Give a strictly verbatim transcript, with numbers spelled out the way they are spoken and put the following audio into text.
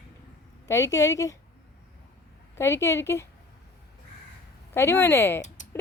കഴിക്ക് കഴിക്ക് കഴിക്ക് കഴിക്ക് കരിമോനെ.